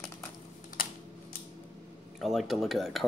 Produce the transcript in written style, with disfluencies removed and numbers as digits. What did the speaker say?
I like to look at that card.